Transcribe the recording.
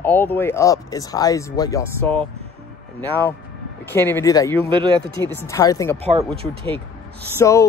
All the way up as high as what y'all saw. And now we can't even do that. You literally have to take this entire thing apart, which would take so